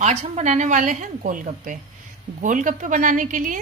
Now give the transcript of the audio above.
आज हम बनाने वाले हैं गोलगप्पे। गोलगप्पे बनाने के लिए।